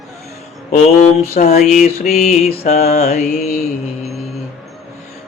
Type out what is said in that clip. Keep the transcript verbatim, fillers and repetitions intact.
Om Sai Shri Sai.